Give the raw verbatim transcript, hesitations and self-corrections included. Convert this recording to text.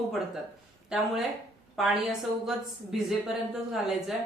पडतात. त्यामुळे पाणी असं उगाच भिजेपर्यंतच घालायचंय.